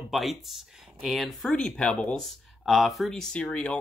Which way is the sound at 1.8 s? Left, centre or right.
Centre.